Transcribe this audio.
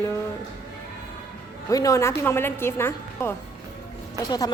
เลย เฮ้ย no นะ พี่มังไม่เล่นกิฟต์นะโอ้โชว์ทำ